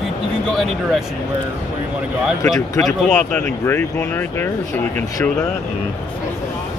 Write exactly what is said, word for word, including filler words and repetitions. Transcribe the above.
You, you can go any direction where, where you want to go. I run, I Could you could you pull out that engraved one right there so we can show that? And...